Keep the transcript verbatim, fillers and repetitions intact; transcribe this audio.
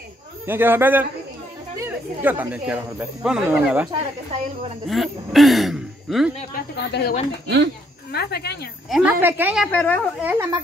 ¿Quién quiere sorbete? Yo también quiero sorbete. ¿Cuándo me van a dar? ¿Mm? ¿Mm? Más pequeña. Es más pequeña, pero es, es la más